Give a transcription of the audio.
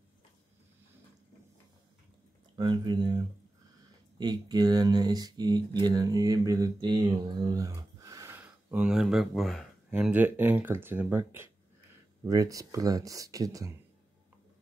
Film. İlk gelenle eski gelen üye birlikte yiyorlar. Olay bak bu. Hem de en kaliteli bak. Red Platz Kitten.